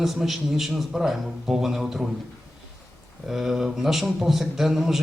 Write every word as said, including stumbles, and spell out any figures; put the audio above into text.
Смачні, інші не збираємо, бо вони отруйні. Е, В нашому повсякденному житті.